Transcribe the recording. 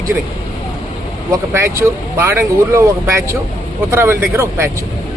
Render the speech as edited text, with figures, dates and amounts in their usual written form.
ఒక ప్యాచ్, బాడంగి ఊర్లో ఒక ప్యాచ్, ఉత్తరావల్లి దగ్గర ఒక ప్యాచ్.